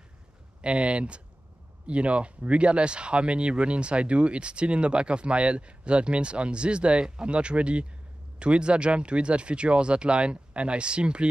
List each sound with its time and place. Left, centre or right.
0.6 s speech: right